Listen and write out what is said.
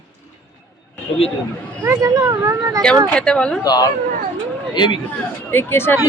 কেমন খেতে বলো? দারুণ, হেভি খেতে। এই কেশর।